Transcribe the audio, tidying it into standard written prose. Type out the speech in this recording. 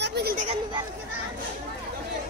మిగిలితే.